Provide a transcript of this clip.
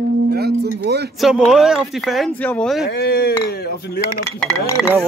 Ja, zum Wohl. Zum Wohl auf die Fans, jawohl. Hey, auf den Leon, auf die Fans. Jawohl.